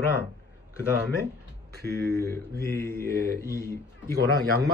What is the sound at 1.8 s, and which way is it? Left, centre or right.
Speech, centre.